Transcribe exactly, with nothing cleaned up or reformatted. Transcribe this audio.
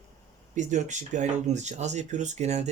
Biz dört kişilik bir aile olduğumuz için az yapıyoruz. Genelde.